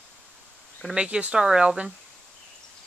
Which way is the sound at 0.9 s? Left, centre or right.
Right.